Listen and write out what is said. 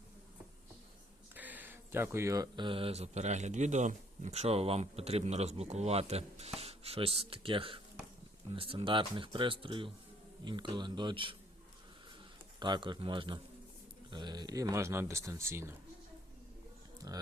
Дякую за перегляд відео. Якщо вам потрібно розблокувати щось з таких нестандартних пристроїв, інколи Dodge, також можна. І можна дистанційно.